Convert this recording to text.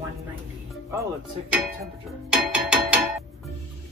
190. Oh, let's check the temperature.